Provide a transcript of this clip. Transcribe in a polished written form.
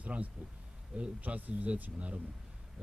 Inostranstvu, čast izuzecima naravno.